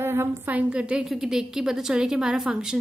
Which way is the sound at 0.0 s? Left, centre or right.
Right.